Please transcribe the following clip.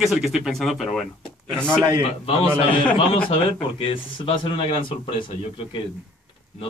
Es el que estoy pensando, pero bueno. Pero no al aire. Vamos a ver, porque va a ser una gran sorpresa. Yo creo que no.